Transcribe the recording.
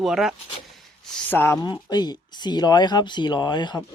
ตัวละ3เอ้ย400ครับ400ครับ